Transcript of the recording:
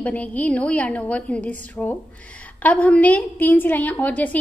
बनेगी, no yarn over in this row. अब हमने 3 सिलाइयाँ और जैसे।